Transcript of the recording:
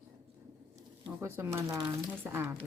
เราก็จะมาล้างให้สะอาด